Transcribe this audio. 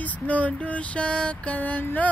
No do shakara, no.